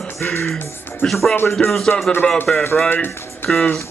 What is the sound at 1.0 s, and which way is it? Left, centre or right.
Speech, centre.